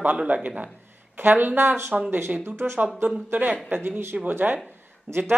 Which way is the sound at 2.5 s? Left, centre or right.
Right.